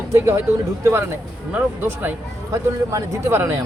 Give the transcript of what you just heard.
থেকে হয়তো উনি ঢুকতে পারে নাই, ওনারও দোষ নাই, হয়তো উনি মানে দিতে পারে নাই।